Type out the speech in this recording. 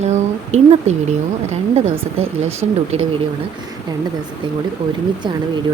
Hello, ഇന്നത്തെ video 2 ദിവസത്തെ election ഡ്യൂട്ടിയുടെ video ആണ്. 2 ദിവസത്തെയും കൂടി ഒരുമിച്ചാണ് വീഡിയോ.